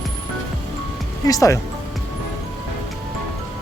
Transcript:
I stoją.